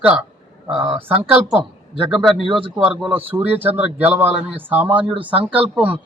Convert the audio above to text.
సంకల్పం జగ్గంపేట నియోజకవర్గంలో సూర్యచంద్ర గెలవాలని సామాన్యుడి సంకల్పం.